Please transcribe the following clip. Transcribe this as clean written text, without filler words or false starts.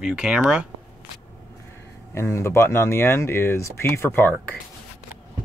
View camera. And the button on the end is P for park.